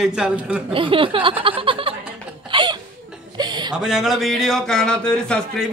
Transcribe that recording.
അപ്പൊ ഞങ്ങളെ video കാണാത്തവര് subscribe.